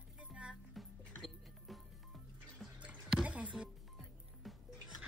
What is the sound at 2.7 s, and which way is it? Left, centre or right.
Music, right.